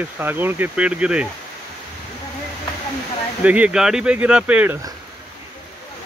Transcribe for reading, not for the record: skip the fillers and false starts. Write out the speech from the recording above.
सागौन के पेड़ गिरे, देखिए गाड़ी पे गिरा पेड़।